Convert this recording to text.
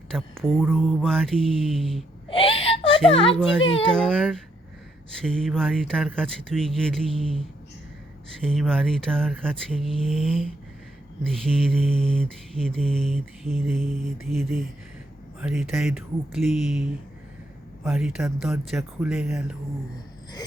একটা পোড়ো বাড়ি। সেই বাড়িটার কাছে তুই গেলি। সেই বাড়িটার কাছে গিয়ে ধীরে ধীরে ধীরে ধীরে বাড়িটায় ঢুকলি। বাড়িটার দরজা খুলে গেল।